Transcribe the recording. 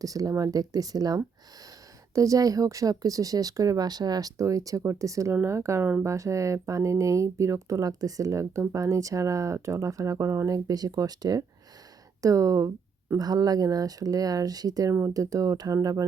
করতেছিলাম আর দেখতেছিলাম। তো যাই হোক, সব কিছু শেষ করে বাসায় আসতেও ইচ্ছে করতেছিল না, কারণ বাসায় পানি নেই, বিরক্ত লাগতেছিল একদম। পানি ছাড়া চলাফেরা করা অনেক বেশি কষ্টের, তো ভাল লাগে না আসলে। আর শীতের মধ্যে তো ঠান্ডা পানি।